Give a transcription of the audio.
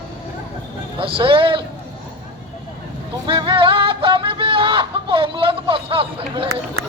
असेल तुम्ही बी आहात, आम्ही बी आहात, बोंबलत बसा सगळे.